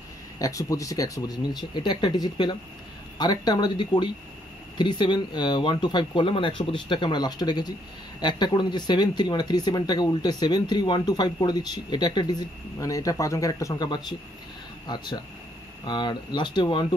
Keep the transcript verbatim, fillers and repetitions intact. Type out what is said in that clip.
একশো পঁচিশকে একশো পঁচিশ মিলছে, এটা একটা ডিজিট পেলাম। আরেকটা আমরা যদি করি three seven one two five করলাম, মানে একশো পঁচিশটাকে আমরা লাস্টে রেখেছি, একটা করে নিচ্ছি সেভেন থ্রি, মানে থ্রি সেভেনটাকে উল্টে seven three one two five করে দিচ্ছি, এটা একটা ডিজিট, মানে এটা পাঁচ অঙ্কের একটা সংখ্যা পাচ্ছি। আচ্ছা, আর লাস্টে ওয়ান টু।